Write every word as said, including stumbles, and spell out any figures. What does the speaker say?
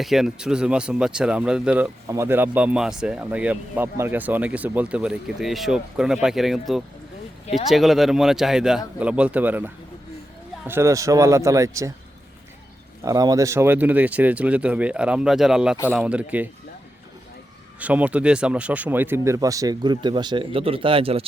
দেখেন ছোটো ছোটো মাসুম বাচ্চারা, আমাদের আমাদের আব্বা আম্মা আছে, আমরা গিয়ে বাপ মার কাছে অনেক কিছু বলতে পারি, কিন্তু এইসব কারণে পাখিরা কিন্তু ইচ্ছে করলে তাদের মনে চাহিদা গুলো বলতে পারে না। আসলে সব আল্লাহ তালা ইচ্ছে, আর আমাদের সবাই দুনিয়া থেকে ছেড়ে চলে যেতে হবে। আর আমরা যারা আল্লাহ তালা আমাদেরকে সমর্থ দিয়েছে, আমরা সবসময় ইতিমদের পাশে, গরিবদের পাশে যতটা তাই চালাচ্ছি।